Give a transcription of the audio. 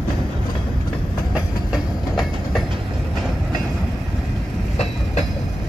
(no speech)